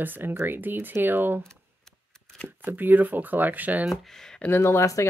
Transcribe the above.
This in great detail. It's a beautiful collection. And then the last thing